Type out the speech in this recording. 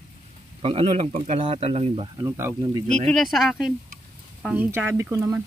Pang ano lang, pangkalahatan lang yun ba? Anong tawag ng video na yun? Dito na sa akin. Pang jabi ko naman.